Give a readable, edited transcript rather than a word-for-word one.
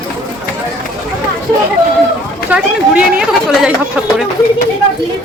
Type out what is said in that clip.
চল একটুখানি ঘুরিয়ে নিয়ে তোকে চলে যাই ঝপ ঝপ করে।